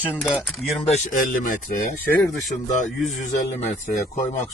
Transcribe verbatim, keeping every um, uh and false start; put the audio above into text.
İçinde yirmi beş elli metreye, şehir dışında yüz yüz elli metreye koymak.